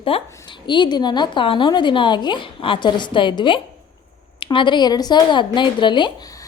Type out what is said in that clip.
ಈ ದಿನನ ಕಾನೂನು ದಿನ ಆಗಿ ಆಚರಿಸ್ತಾ ಇದ್ವಿ. ಆದರೆ 2015ರಲ್ಲಿ.